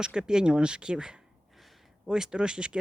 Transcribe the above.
Трошки pieniążків. Ось трошечки.